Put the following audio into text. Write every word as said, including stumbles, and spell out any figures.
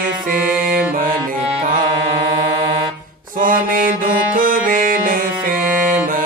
से मन का, स्वामी दुख बिन से।